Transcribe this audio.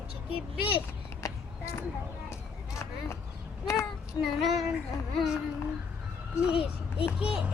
3, 2, 1. 1, 2.